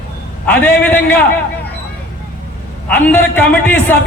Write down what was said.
అదేవిధంగా అందరు కమిటీ సభ్యులు.